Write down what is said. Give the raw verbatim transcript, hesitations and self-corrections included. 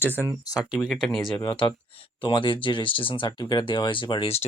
Registration সার্টিফিকেটটা নিয়ে যাবে, অর্থাৎ তোমাদের যে রেজিস্ট্রেশন সার্টিফিকেট দেওয়া হয়েছে বা রেজিস্ট্রেশন।